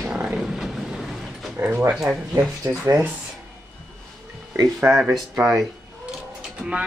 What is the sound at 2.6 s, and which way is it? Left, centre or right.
Speech, right.